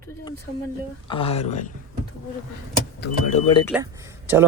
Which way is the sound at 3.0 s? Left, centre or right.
Centre.